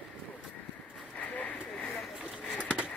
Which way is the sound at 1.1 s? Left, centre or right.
Left.